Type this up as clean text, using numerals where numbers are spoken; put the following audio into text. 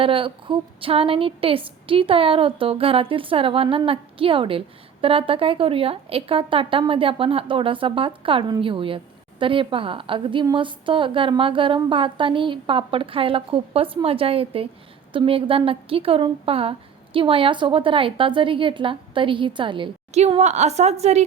तर खूप छान आणि टेस्टी तयार होतो, घरातील सर्वांना नक्की आवडेल. तर आता काय करूया, एका ताटामध्ये आपण हा थोडासा भात काढून घेऊयात. तर हे पहा, अगदी मस्त गरमागरम भात आणि पापड खायला खूपच मजा येते. तुम्ही एकदा नक्की करून पहा किंवा यासोबत रायता जरी घेतला तरीही चालेल किंवा असाच जरी.